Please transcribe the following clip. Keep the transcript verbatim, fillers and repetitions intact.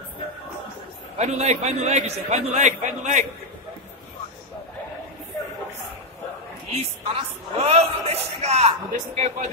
Vai no leg, vai no leg, Jean. Vai no leg, vai no leg. Isso, tá na mão, não deixa chegar. Não deixa cair o quadril.